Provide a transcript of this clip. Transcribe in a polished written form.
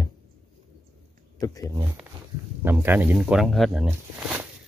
Tức thiệt nha. 5 cái này dính có đắng hết nè anh em.